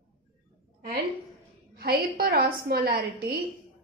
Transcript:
And hyperosmolarity.